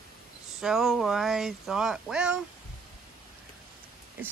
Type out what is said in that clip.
So I thought, well, it's